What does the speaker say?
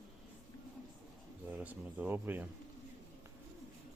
Зараз ми дороблюємо.